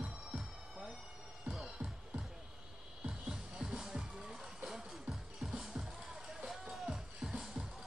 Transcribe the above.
5, 12. Sunday night game complete.